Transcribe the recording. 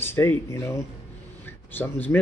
State, you know, something's missing.